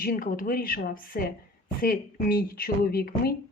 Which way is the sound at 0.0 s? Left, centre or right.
Left.